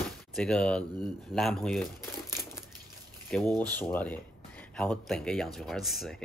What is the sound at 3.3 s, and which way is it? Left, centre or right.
A man's voice, centre.